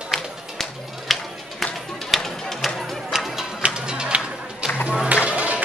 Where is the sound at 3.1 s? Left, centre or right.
Centre.